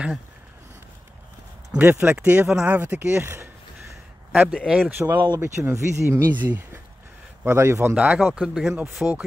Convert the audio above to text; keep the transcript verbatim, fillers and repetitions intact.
Reflecteer vanavond een keer. Heb je eigenlijk zowel al een beetje een visie, missie, waar dat je vandaag al kunt beginnen op focussen.